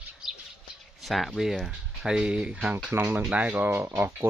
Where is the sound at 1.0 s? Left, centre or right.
Centre.